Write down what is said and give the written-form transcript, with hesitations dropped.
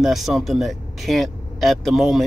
That's something that can't at the moment.